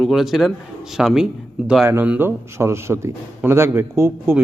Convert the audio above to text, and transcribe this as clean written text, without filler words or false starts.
করেছিলেন স্বামী দয়ানন্দ সরস্বতী। মনে থাকবে, খুব খুব।